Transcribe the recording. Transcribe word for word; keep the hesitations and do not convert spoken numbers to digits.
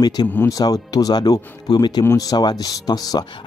Mete moun sa yo dozado, pou yo mete moun sa yo a distans.